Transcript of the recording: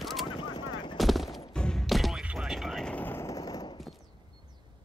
Throwing flashbang.